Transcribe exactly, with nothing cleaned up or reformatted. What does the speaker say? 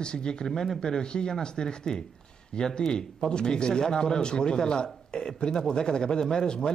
Συγκεκριμένη περιοχή για να στηριχτεί. Γιατί Πάντως, κύριε Δελιάκ, τώρα με συγχωρείτε, αλλά πριν από δέκα με δεκαπέντε μέρες μου